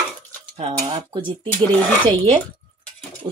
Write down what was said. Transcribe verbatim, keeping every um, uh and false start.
हाँ, आपको जितनी ग्रेवी चाहिए।